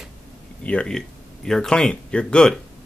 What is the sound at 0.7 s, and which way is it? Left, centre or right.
Speech, left.